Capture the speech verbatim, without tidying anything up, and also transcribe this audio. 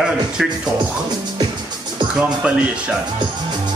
And TikTok compilation.